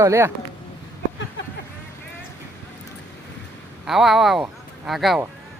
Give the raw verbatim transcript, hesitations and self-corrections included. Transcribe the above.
લે, આવો આવો આવો, આગા આવો.